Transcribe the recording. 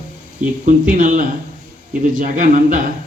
ಈಗ ಕುಂತಿನಲ್ಲ, ಇದು ಜಾಗ ನಂದ.